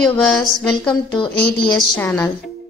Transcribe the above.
Viewers, welcome to ADS channel.